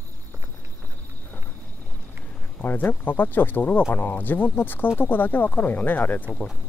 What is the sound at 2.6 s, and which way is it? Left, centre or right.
Speech, left.